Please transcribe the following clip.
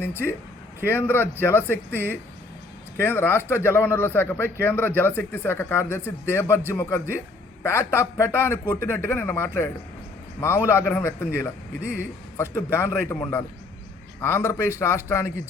నుంచి కేంద్ర జలశక్తి రాష్ట్ర జలవనరుల శాఖపై కేంద్ర జలశక్తి శాఖ కార్యదర్శి దేబార్ఘ్య ముఖర్జీ పేటా పెటా అని కొట్టినట్టుగా నిన్న మాట్లాడాడు. మామూలు ఆగ్రహం వ్యక్తం చేయాలి. ఇది first ban item ఉండాలి. ఆంధ్రప్రదేశ్ రాష్ట్రానికి.